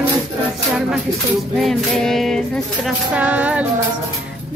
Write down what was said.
Nuestras almas, Jesús, ven, ven, nuestras almas.